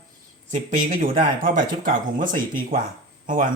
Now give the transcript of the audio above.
10 ปีก็อยู่ได้เพราะแบตชุดเก่าผมก็4 ปีกว่าเมื่อวาน